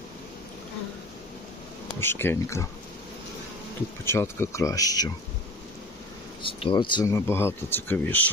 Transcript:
Важкенька. Тут печатка краще. Ситуація набагато цікавіша.